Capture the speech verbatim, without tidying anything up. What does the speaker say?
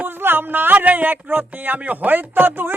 বুঝলাম না রে এক রতি, আমি হয়তো দুই।